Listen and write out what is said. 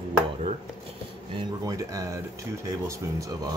Water, and we're going to add 2 tablespoons of